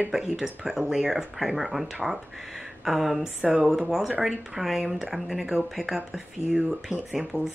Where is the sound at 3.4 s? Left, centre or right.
Centre.